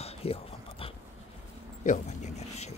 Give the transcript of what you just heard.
Jó van, baba. Jó van, gyönyörűség.